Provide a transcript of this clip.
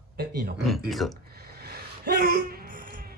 え、いいの？うん、いいぞ。